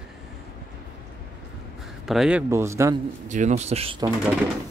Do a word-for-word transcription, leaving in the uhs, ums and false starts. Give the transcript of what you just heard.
Проект был сдан в девяносто шестом году.